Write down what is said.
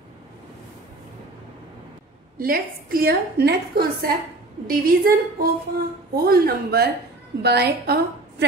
Let's clear next concept, division of a whole number by a fraction.